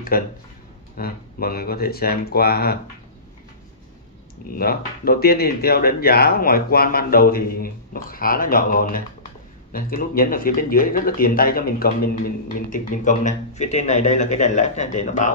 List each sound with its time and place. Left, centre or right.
0.1 s speech: left
4.5 s a man's voice: left